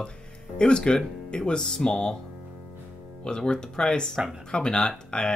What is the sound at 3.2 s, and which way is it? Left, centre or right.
Speech, left.